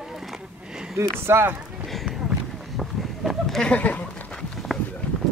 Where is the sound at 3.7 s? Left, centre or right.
Left.